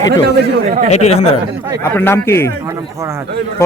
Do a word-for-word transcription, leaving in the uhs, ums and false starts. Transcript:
একটু একটু এখানে দাঁড়ান। আপনার নাম কি? আমার নাম ফরহাদ।